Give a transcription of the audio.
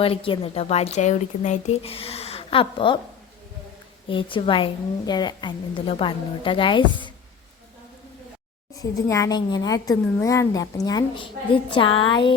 കളിക്കുന്നു കേട്ടോ, പാൽ ചായ കുടിക്കുന്നതായിട്ട്. അപ്പോൾ ചേച്ചി ഭയങ്കര എന്തെല്ലോ പറഞ്ഞു കേട്ടോ ഗൈസ്. ഇത് ഞാൻ എങ്ങനെയാണ് തിന്നുന്നത് കണ്ടേ. അപ്പം ഞാൻ ഇത് ചായ.